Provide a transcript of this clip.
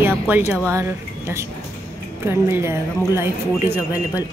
ये आपको अल जवार रेस्टोरेंट मिल जाएगा। Mughlai food is available.